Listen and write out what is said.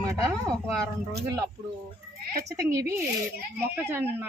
అనమాట. ఒక వారం రోజుల్లో అప్పుడు ఖచ్చితంగా ఇవి మొక్కజొన్న.